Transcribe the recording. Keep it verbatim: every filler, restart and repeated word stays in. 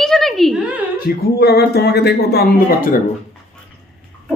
নাকি? চিকু আবার তোমাকে দেখে কত আনন্দ পাচ্ছে দেখো।